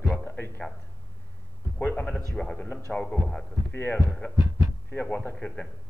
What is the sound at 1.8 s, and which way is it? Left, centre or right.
Speech, left.